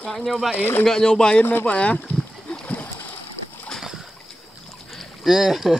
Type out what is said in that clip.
Nggak nyobain. Nggak nyobain ya Pak ya. Yeah.